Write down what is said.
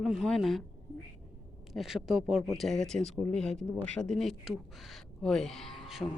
হয় না, এক সপ্তাহ পর পর জায়গা চেঞ্জ করলেই হয়, কিন্তু বর্ষার দিনে একটু হয় সময়।